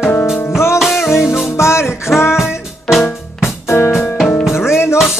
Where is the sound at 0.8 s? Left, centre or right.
Centre.